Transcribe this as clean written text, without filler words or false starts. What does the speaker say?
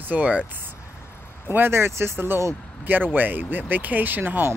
Resorts, whether it's just a little getaway, vacation home.